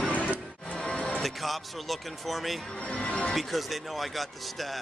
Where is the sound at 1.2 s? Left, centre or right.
Centre.